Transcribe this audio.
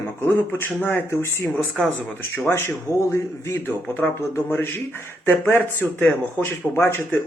Коли ви починаєте усім розказувати, що ваші голі відео потрапили до мережі, тепер цю тему хочуть побачити.